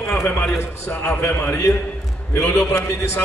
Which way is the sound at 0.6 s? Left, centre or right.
Left.